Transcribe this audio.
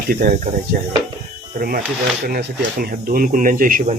माती तयार करायची आहे. तर माती तयार करण्यासाठी आपण ह्या दोन कुंड्यांच्या हिशोबाने.